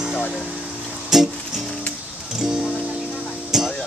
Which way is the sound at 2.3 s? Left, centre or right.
Centre.